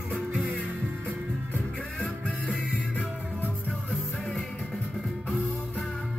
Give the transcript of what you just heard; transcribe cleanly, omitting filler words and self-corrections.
Again. Can't believe you're still the same. All my